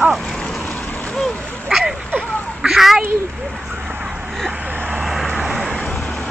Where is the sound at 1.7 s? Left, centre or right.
Centre.